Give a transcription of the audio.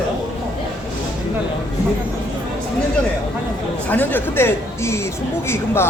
3년 전에요. 4년 전. 근데 이 손목이 금방.